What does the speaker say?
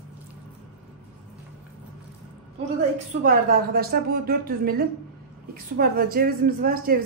Burada da 2 su bardağı arkadaşlar. Bu 400 milim. 2 su bardağı cevizimiz var. Ceviz.